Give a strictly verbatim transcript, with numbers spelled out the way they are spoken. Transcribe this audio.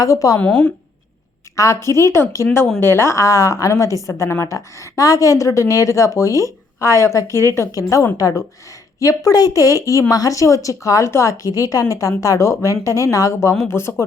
నాగుపాము ఆ కిరీటం కింద ఉండేలా ఆ అనుమతిస్తుంది అన్నమాట. నాగేంద్రుడు నేరుగా పోయి ఆ యొక్క కిరీటం కింద ఉంటాడు. ఎప్పుడైతే ఈ మహర్షి వచ్చి కాలుతో ఆ కిరీటాన్ని తంతాడో వెంటనే నాగుపాము బుస.